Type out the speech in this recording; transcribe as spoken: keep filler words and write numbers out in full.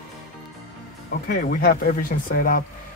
Okay, we have everything set up.